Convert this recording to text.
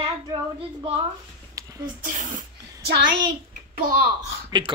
Throw this ball. This giant ball.